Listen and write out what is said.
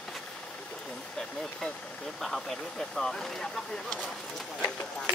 ถึง8 เมตร 8 เมตรเปล่า8 เมตร 8 ศอก